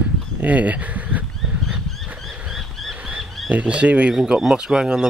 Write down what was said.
Yeah. You can see we even got moss growing on the